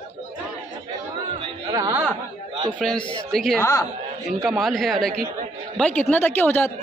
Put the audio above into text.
तो फ्रेंड्स देखिए इनका माल है। हालांकि भाई कितने तक के हो जाते?